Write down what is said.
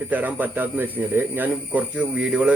തരാൻ പറ്റാത്തതെന്ന് വെച്ച് കഴിഞ്ഞാൽ ഞാൻ കുറച്ച് വീഡിയോകൾ